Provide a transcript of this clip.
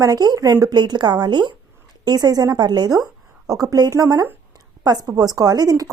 మనకి 2 ప్లేట్లు కావాలి, ఏ సైజ్ అయినా పర్లేదు. ఒక ప్లేట్లో మనం పసుపు పోసుకోవాలి. దీనికి.